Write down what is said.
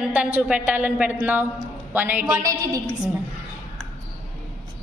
ఎంత అని చూపెట్టాలని పెడుతున్నావు? 180. 180 degrees ma'am.